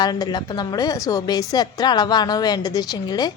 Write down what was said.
ഉണ്ടല്ലോ. അപ്പോൾ നമ്മൾ സോപ്പ് ബേസ് എത്ര അളവാണോ വേണ്ടത് വെച്ചെങ്കിൽ.